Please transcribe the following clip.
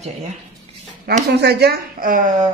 Ya. Langsung saja.